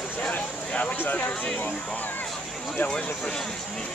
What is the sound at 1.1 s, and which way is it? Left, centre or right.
Speech, left.